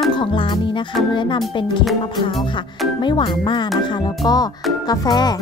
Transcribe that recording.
ของร้านนี้นะคะหนูแนะนำเป็นเค้กมะพร้าวค่ะ ไม่หวานมากนะคะ แล้วก็กาแฟ